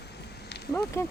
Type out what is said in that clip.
Look at.